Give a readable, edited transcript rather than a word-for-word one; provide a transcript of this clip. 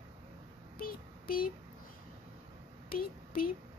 Beep, beep. Beep, beep.